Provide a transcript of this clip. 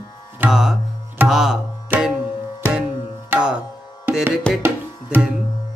धा धा तेन तेन ता तेरे किट then.